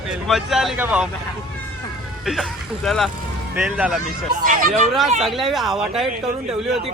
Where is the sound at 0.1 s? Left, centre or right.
Centre.